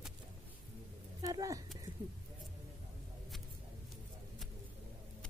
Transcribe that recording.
Ara.